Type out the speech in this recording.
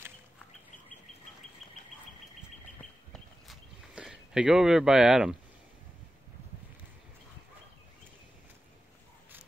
Hey, go over there by Adam.